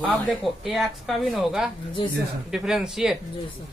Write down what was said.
अब देखो ax का भी ना होगा डिफरेंशिएट।